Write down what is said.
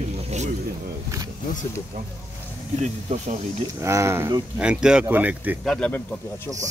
Oui, oui. Non, c'est bon. Tous les étangs sont reliés. Ah, interconnectés. Garde la même température, quoi.